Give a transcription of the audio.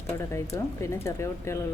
കഴിക്കും. പിന്നെ ചെറിയ കുട്ടികളുള്ള.